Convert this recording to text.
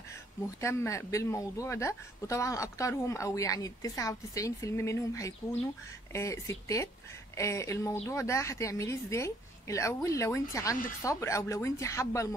مهتمة بالموضوع ده، وطبعا اكترهم أو يعني 99% منهم هيكونوا ستات. الموضوع ده هتعمليه إزاي؟ الأول لو انت عندك صبر أو لو انت حابة.